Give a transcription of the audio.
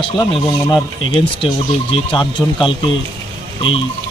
আসলাম এবং ওনার এগেনস্টে ওদের যে চারজন কালকে এই